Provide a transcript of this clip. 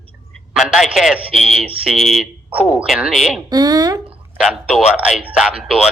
มันได้แค่สี่คู่แค่นั้นเอง อืม สามตัวไอ้สามตัว